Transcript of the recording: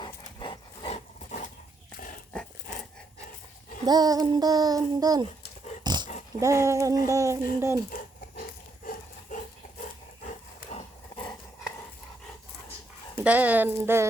เดินเดินเดิน เดินเดินเดิน เดินเดิ